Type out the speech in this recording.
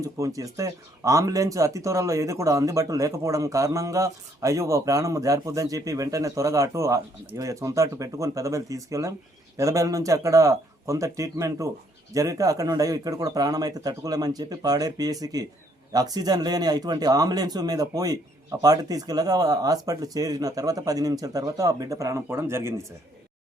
Phone చేస్తే ambulance అతి త్వరలో ఏది కూడా అందుబాటులో లేకపోవడం కారణంగా అయ్యో ప్రాణం జారిపోద్దని చెప్పి వెంటనే త్వరగా అటు సొంత అటు పెట్టుకొని పెదబయలు తీసుకెళ్ళాం. పెదబయలు నుంచి అక్కడ కొంత ట్రీట్మెంట్ జరిగాక అక్కడ నుండి అయ్యో ఇక్కడ కూడా ప్రాణం అయితే తట్టుకోలేమని చెప్పి పాడేరు పిఎస్సికి ఆక్సిజన్ లేని ఇటువంటి అంబులెన్స్ మీద పోయి ఆ పాట తీసుకెళ్ళగా హాస్పిటల్ చేరిన తర్వాత 10 నిమిషాల తర్వాత ఆ బిడ్డ ప్రాణం పోవడం జరిగింది సార్.